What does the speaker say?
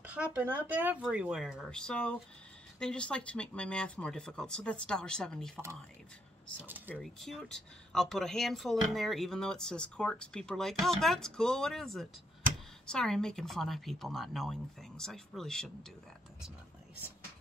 Popping up everywhere. So they just like to make my math more difficult. So that's $1.75. So very cute. I'll put a handful in there, even though it says Corkz. People are like, oh, that's cool. What is it? Sorry, I'm making fun of people not knowing things. I really shouldn't do that. That's not nice.